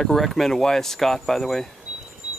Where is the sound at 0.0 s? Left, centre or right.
Centre.